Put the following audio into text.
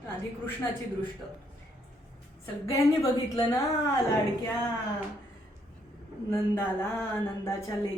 आधी कृष्णाची दृष्ट सगळ्यांनी बघितलं ना, लाडक्या नंदाला, नंदाच्या.